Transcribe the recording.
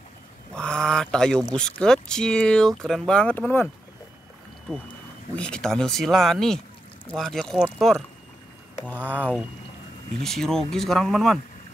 Wah, Tayo bus kecil, keren banget teman-teman. Tuh, wih, kita ambil si Lani. Wah, dia kotor. Wow, ini si Rogi sekarang teman-teman.